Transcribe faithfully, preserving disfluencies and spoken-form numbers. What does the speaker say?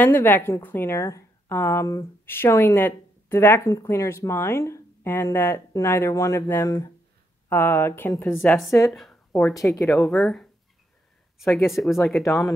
And the vacuum cleaner, um, showing that the vacuum cleaner is mine and that neither one of them uh, can possess it or take it over. So I guess it was like a domino.